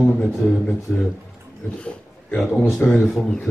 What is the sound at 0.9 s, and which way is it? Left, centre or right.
Speech, left.